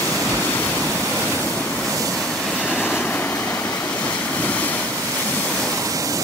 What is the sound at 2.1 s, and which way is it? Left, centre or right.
Train, centre.